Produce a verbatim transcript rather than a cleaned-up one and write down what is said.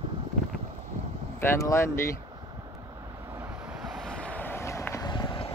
Van Lendy.